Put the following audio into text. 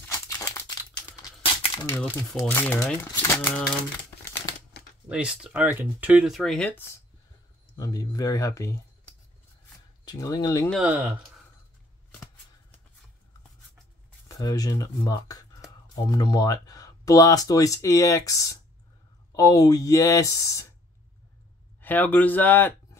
What are we looking for here, eh? At least, I reckon, 2 to 3 hits. I'd be very happy. Jingalingalinga. Persian Muck. Omnimite. Blastoise EX. Oh, yes. How good is that?